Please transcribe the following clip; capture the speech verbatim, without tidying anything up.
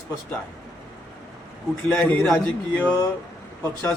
स्पष्ट आहे. कुठल्याही राजकीय पक्षा.